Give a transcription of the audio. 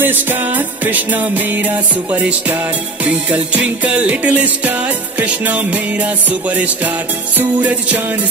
Star Krishna मेरा superstar, twinkle twinkle little star, Krishna मेरा superstar. सूरज चांद।